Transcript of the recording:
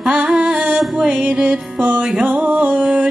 I've waited for your